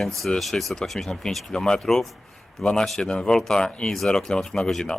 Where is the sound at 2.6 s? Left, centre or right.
Centre.